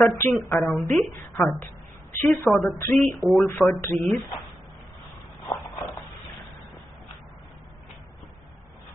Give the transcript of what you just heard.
Searching around the hut. She saw the three old fir trees.